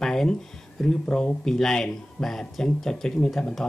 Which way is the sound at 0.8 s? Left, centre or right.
Centre.